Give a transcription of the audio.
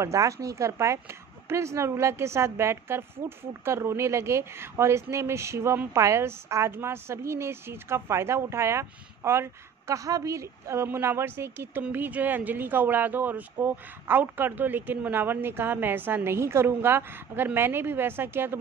बर्दाश्त नहीं कर पाए। प्रिंस नरूला के साथ बैठकर फूट फूट कर रोने लगे और इसने में शिवम, पायल्स, आजमा सभी ने इस चीज़ का फ़ायदा उठाया और कहा भी मुनावर से कि तुम भी जो है अंजलि का उड़ा दो और उसको आउट कर दो, लेकिन मुनावर ने कहा मैं ऐसा नहीं करूँगा, अगर मैंने भी वैसा किया तो।